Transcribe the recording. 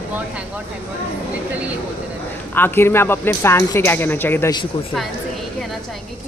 God, thank God, thank God, literally ये बोलते रहते हैं। आखिर में आप अपने फैन से क्या कहना चाहिए, दर्शकों से? फैन से यही कहना चाहेंगे कि।